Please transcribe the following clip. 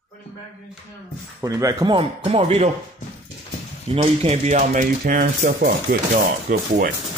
Put him back in his kennel. Put him back. Come on, come on, Vito. You know you can't be out, man. You tearing stuff up. Good dog. Good boy.